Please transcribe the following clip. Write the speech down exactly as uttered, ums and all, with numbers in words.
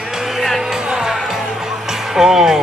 Oh.